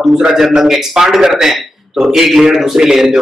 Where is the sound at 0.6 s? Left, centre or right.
Centre.